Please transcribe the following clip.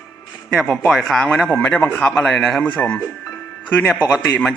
เนี่ยผมปล่อยค้างไว้นะ ผมไม่ได้บังคับอะไรนะท่านผู้ชม คือเนี่ยปกติมัน